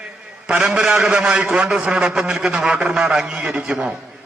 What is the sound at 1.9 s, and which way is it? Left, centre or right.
A man's voice, centre.